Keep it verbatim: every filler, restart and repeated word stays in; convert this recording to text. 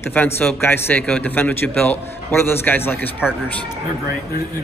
Defense Soap, Guy Seiko, Defend What You Built. What are those guys like as partners? They're great. They're